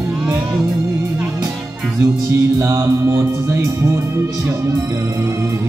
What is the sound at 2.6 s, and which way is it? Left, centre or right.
Music, right.